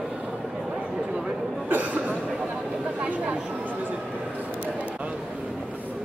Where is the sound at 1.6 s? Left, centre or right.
Right.